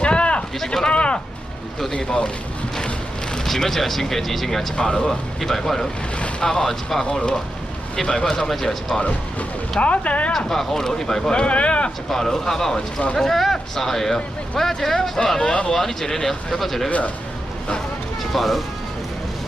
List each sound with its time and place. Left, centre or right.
0.0 s a sound: left
2.0 s speech: left
3.4 s speech: centre
4.7 s speech: left
5.4 s speech: centre
6.7 s speech: centre
8.1 s speech: left
8.4 s speech: centre
9.8 s speech: left
10.3 s speech: centre
11.3 s speech: left
12.1 s speech: centre
13.1 s speech: centre
18.3 s speech: centre